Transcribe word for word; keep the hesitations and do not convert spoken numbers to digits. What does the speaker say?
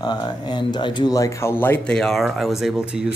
Uh, and I do like how light they are. I was able to use